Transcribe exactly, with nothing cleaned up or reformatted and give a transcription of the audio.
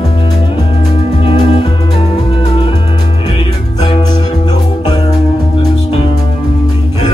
Yeah, you'd think she'd know better than to still be.